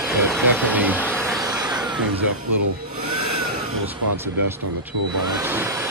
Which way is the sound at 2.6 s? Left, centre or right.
Right.